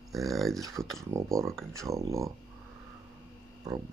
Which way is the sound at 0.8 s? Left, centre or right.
Centre.